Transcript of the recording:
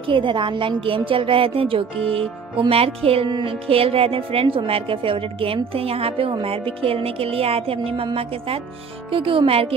देखिए इधर online game चल रहे थे जो कि उमैर खेल खेल रहे थे फ्रेंड्स। उमैर के फेवरेट गेम थे यहाँ पे। उमैर भी खेलने के लिए आए थे अपनी मम्मा के साथ, क्योंकि उमैर की।